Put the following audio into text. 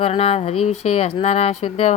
अंतःकरणात हरीविषयी असणारा शुद्ध.